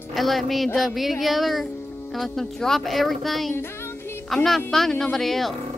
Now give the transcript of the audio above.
And let me and Doug be together and let them drop everything. I'm not finding nobody else.